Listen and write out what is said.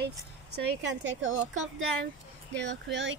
So you can take a look of them. They look really